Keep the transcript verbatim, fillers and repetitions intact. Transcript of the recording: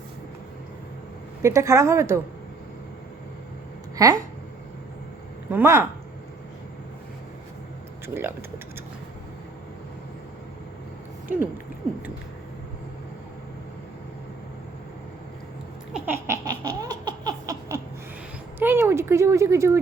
পেটটা খারাপ হবে তো? হ্যাঁ মামা।